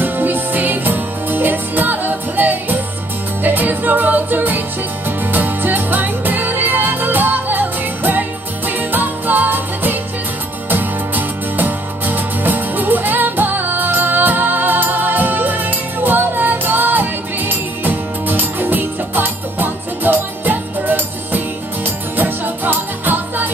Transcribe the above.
We seek, it's not a place. There is no road to reach it. To find beauty and the love that we crave, we must learn to teach it. Who am I? What have I been? I need to fight the want to know. I'm desperate to see the pressure from the outside.